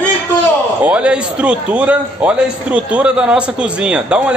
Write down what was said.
Olha a estrutura da nossa cozinha. Dá uma